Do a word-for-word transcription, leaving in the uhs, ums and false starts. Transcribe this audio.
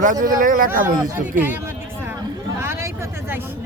রাজনীতি লেগে কাম হয়ে যেত কি? আর এই পথে যাইস।